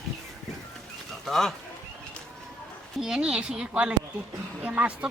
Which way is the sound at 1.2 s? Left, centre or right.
Centre.